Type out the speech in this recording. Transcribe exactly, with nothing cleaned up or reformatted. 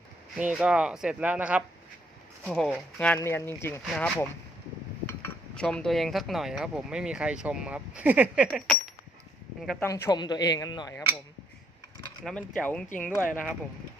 นี่ก็เสร็จแล้วนะครับ โอ้โห งานเนียนจริง ๆ นะครับผม ชมตัวเองสักหน่อยครับผมไม่มีใครชมครับ มันก็ต้องชมตัวเองกันหน่อยครับผม แล้วมันแจ๋วจริงๆด้วยนะครับผม